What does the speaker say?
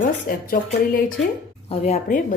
સરસ એબ્ઝોર્બ કરી લે છે. હવે આપણે